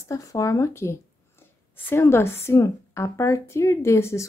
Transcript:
Desta forma aqui. Sendo assim, a partir desses